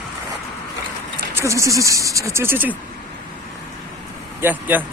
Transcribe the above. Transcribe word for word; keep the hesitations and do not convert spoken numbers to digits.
Çıkın çıkın çıkın çıkın çıkın çıkın çıkın. Gel gel.